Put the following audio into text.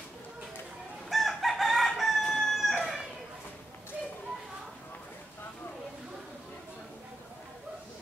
(no speech)